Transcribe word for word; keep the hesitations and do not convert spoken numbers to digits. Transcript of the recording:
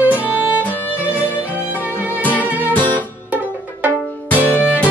(no speech)